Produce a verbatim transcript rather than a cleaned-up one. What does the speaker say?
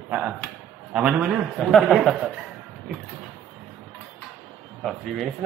Ha ah. Ah, mana-mana? Semua sekali ya. Oh, three way ni senang.